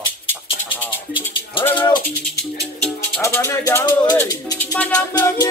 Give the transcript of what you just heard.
Madame.